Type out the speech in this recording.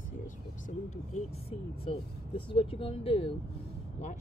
Here's 4. So we do 8 seeds. So this is what you're going to do. Watch.